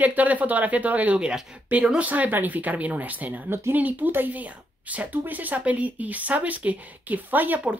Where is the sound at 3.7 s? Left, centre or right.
Right.